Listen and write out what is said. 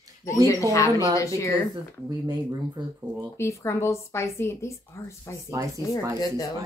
We pulled them up because we made room for the pool. Beef crumbles, spicy. These are spicy. Spicy, spicy, They are good, though.